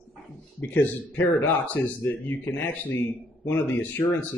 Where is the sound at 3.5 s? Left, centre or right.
Left.